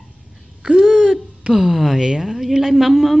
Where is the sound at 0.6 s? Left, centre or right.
Centre.